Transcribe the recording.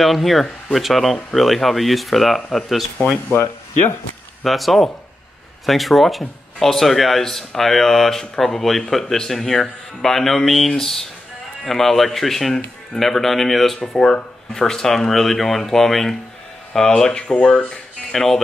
Down here, which I don't really have a use for that at this point, but yeah, that's all. Thanks for watching. Also guys, I should probably put this in here. By no means am I an electrician, never done any of this before. First time really doing plumbing, electrical work, and all.